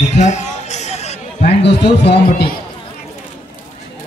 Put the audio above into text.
Point goes to Sogampatti.